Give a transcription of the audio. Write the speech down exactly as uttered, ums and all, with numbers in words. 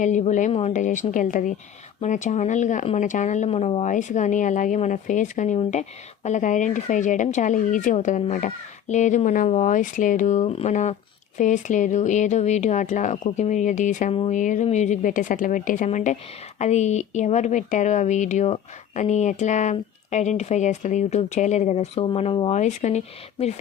Eligible అయ్యి మానిటైజేషన్కి వెళ్తుంది. మన ఛానల్గా మన ఛానల్లో మన వాయిస్ కానీ అలాగే మన ఫేస్ కానీ ఉంటే వాళ్ళకి ఐడెంటిఫై చేయడం చాలా ఈజీ అవుతుంది అనమాట. లేదు మన వాయిస్ లేదు, మన ఫేస్ లేదు, ఏదో వీడియో అట్లా కుకింగ్ వీడియో తీసాము, ఏదో మ్యూజిక్ పెట్టేసి అట్లా పెట్టేసామంటే అది ఎవరు పెట్టారు ఆ వీడియో అని ఎట్లా ఐడెంటిఫై చేస్తుంది? యూట్యూబ్ చేయలేదు కదా. సో మన వాయిస్ కానీ మీరు.